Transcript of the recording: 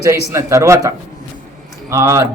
చేసిన తర్వాత ఆ.